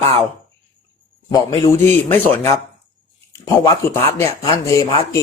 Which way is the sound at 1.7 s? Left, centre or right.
Centre.